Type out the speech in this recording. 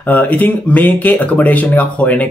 ඉතින් මේකේ ඇකොමඩේෂන් එකක් හොයන.